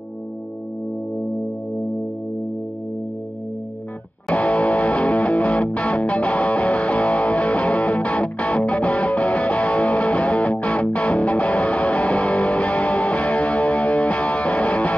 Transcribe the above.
(no speech)